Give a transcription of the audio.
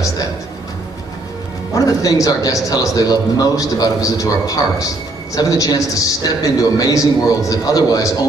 That. One of the things our guests tell us they love most about a visit to our parks is having the chance to step into amazing worlds that otherwise only